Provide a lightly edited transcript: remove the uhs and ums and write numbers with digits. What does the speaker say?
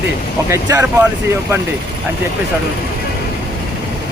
ఒక HR policy ఇవ్వండి అని చెప్పేసి అడుగుతున్నాం.